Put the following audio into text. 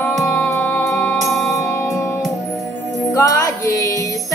Có gì.